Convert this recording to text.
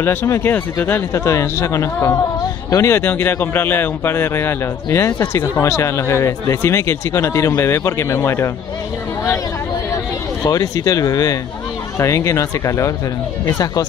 Yo me quedo, si total está todo bien, yo ya conozco. Lo único que tengo que ir a comprarle un par de regalos. Mirá estos chicos cómo llevan los bebés. Decime que el chico no tiene un bebé porque me muero. Pobrecito el bebé. Está bien que no hace calor, pero esas cosas.